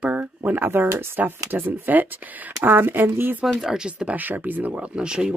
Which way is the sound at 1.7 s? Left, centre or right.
Right.